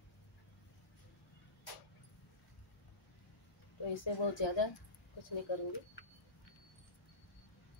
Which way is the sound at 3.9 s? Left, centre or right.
Left.